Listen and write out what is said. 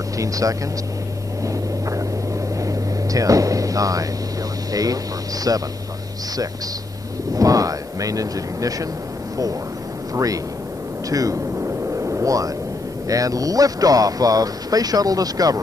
14 seconds. 10, 9, 8, 7, 6, 5. Main engine ignition. 4, 3, 2, 1. And liftoff of Space Shuttle Discovery.